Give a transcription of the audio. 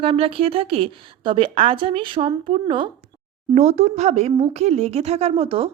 আমরা খেয়ে থাকি। তবে আজ আমি সম্পূর্ণ নতুনভাবে মুখে লেগে থাকার মতো।